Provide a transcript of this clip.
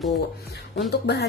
Untuk bahan